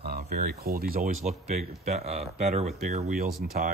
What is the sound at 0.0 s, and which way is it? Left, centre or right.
Speech, right.